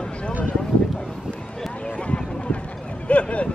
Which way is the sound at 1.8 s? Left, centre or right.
Left.